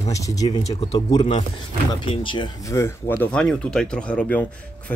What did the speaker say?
19,9 jako to górne napięcie w ładowaniu. Tutaj trochę robią